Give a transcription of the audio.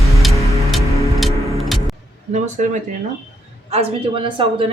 नमस्कार मैत्रिणींनो, आज मी तुम्हाला साबुदाणा.